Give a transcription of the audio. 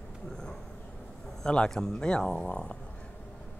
Like, you know,